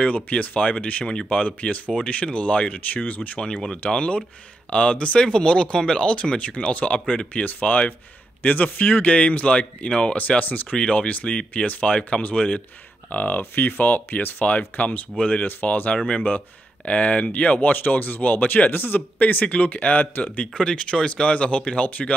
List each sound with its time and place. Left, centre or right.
0.0 s speech: left
1.0 s speech: left
1.4 s speech: left
3.4 s speech: left
10.4 s speech: left
10.8 s speech: left
13.1 s speech: left
15.1 s speech: left
15.4 s speech: left
18.7 s speech: left
19.1 s speech: left
20.5 s speech: left